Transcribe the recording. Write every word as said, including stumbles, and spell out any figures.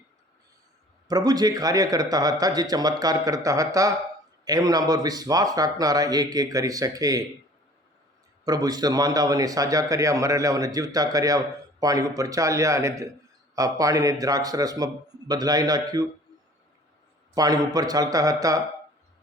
પ્રભુ જે કાર્ય કરતા હતા, જે ચમત્કાર કરતા હતા, એમના પર વિશ્વાસ રાખનારા એક એ કરી શકે. પ્રભુ ઈસુ માંદાઓને સાજા કર્યા, મરેલાઓને જીવતા કર્યા, પાણી ઉપર ચાલ્યા અને આ પાણીને દ્રાક્ષરસમાં બદલાઈ નાખ્યું. પાણી ઉપર ચાલતા હતા.